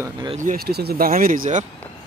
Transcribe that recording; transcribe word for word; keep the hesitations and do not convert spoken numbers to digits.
यो station चाहिँ दामी रहेछ यार।